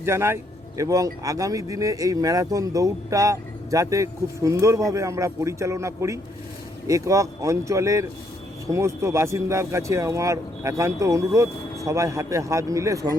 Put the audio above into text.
জানাই এবং আগামী দিনে এই ম্যারাথন দৌড়টা যাতে খুব সুন্দরভাবে আমরা পরিচালনা করি। একক অঞ্চলের সমস্ত বাসিন্দার কাছে আমার একান্ত অনুরোধ, সবাই হাতে হাত মিলে।